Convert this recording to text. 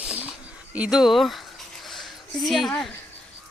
ಇದು.